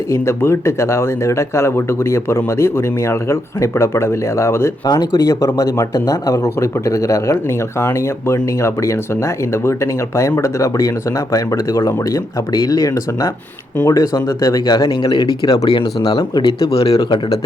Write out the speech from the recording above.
இந்த வீட்டுக்கு, அதாவது இந்த இடைக்கால வீட்டுக்குரிய பெறுமதி உரிமையாளர்கள் கணிப்பிடப்படவில்லை. அதாவது காணிக்குரிய பெறுமதி மட்டும்தான் அவர்கள் குறிப்பிட்டிருக்கிறார்கள். நீங்கள் காணியை வேண்டீங்க அப்படின்னு சொன்னால், இந்த வீட்டை நீங்கள் பயன்படுத்துகிற அப்படின்னு சொன்னால் பயன்படுத்திக் கொள்ள முடியும். அப்படி இல்லை என்று சொன்னால் உங்களுடைய சொந்த தேவைக்காக நீங்கள் இடிக்கிற அப்படின்னு சொன்னாலும் இடித்து வேறு ஒரு கட்டிடத்தை